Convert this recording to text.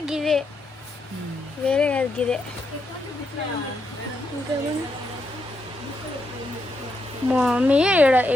గిదే, వేరే కాదు, గిదే. ఇంకేముంది? మా మమ్మీ.